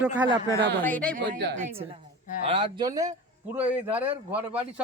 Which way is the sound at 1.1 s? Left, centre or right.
Right.